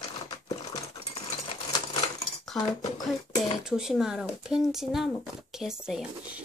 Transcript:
가을국 할 때 조심하라고 편지나 뭐 그렇게 했어요.